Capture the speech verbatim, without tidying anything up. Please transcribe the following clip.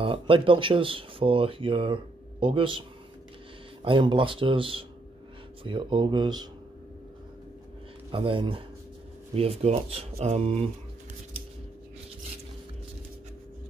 Uh, Lead Belchers for your ogres, Iron Blasters for your ogres, and then we have got um,